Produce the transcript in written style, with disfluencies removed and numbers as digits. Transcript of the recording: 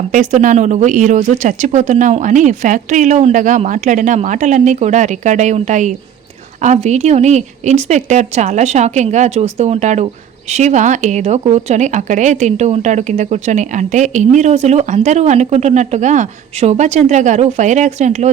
చంపేస్తున్నాను, నువ్వు ఈరోజు చచ్చిపోతున్నావు అని ఫ్యాక్టరీలో ఉండగా మాట్లాడిన మాటలన్నీ కూడా రికార్డ్ అయి ఉంటాయి. ఆ వీడియోని ఇన్స్పెక్టర్ చాలా షాకింగ్గా చూస్తూ ఉంటాడు. శివ ఏదో కూర్చొని అక్కడే తింటూ ఉంటాడు కింద కూర్చొని. అంటే ఇన్ని రోజులు అందరూ అనుకుంటున్నట్టుగా శోభాచంద్ర గారు ఫైర్ యాక్సిడెంట్లో